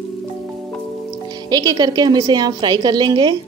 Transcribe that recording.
एक एक करके हम इसे यहाँ फ्राई कर लेंगे।